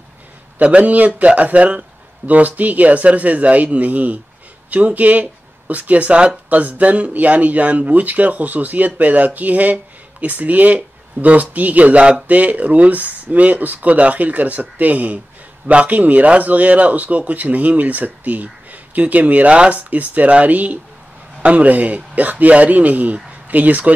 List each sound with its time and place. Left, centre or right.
0.6 s speech: right